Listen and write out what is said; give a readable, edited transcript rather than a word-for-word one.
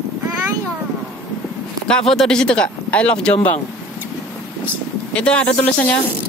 Ayo. Kak, foto di situ, Kak. I love Jombang. Itu ada tulisannya.